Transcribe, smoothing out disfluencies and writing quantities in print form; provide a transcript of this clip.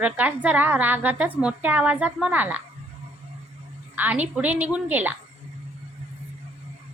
प्रकाश जरा रागातच मोठ्या आवाजात म्हणाला आणि पुढे निघून गेला.